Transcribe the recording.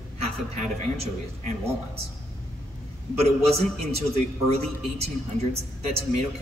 half a pound of anchovies, and walnuts. But it wasn't until the early 1800s that tomato